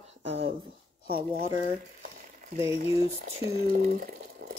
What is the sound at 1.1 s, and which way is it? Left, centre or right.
Speech, right.